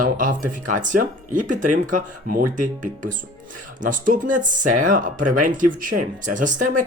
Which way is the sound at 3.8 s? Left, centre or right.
Right.